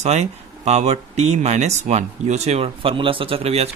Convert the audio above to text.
100 power T minus 1। यो चाहिँ formula छ चक्रब्याज।